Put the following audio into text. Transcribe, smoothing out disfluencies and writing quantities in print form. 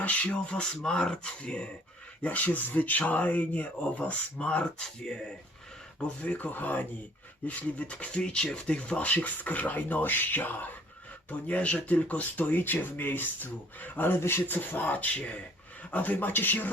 Ja się o was martwię. Ja się zwyczajnie o was martwię. Bo wy, kochani, jeśli wy tkwicie w tych waszych skrajnościach, to nie, że tylko stoicie w miejscu, ale wy się cofacie. A wy macie się